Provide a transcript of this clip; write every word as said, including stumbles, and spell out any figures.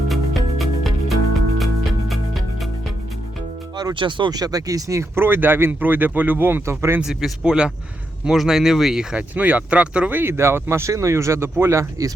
Пару часов ще такий сніг пройде, а він пройде по-любому, то в принципі з поля можна і не виїхати. Ну як, трактор виїде, а от машиною вже до поля і з